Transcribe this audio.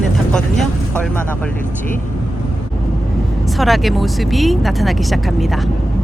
탔거든요. 얼마나 걸릴지. 설악의 모습이 나타나기 시작합니다.